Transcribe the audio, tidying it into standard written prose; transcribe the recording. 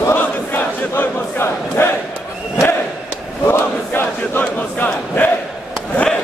Хто не скаче, той москаль! Гей! Гей! Хто не скаче, той москаль! Гей! Гей!